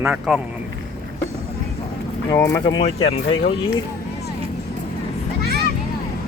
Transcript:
หน้ากล้องครับ โงมาขโมยแจ่มใครเขาอีก